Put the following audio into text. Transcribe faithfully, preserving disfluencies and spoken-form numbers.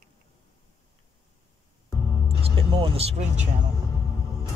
Just a bit more on the screen channel.